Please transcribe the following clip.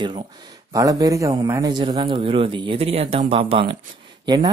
பல பேருக்கு அவங்க மேனேஜர் தாங்க விரோதி, எதிரியாக தான் பார்ப்பாங்க. ஏன்னா